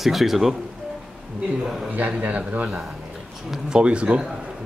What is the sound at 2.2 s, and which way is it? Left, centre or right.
Speech, right.